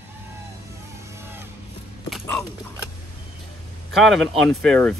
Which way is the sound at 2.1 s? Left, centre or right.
Centre.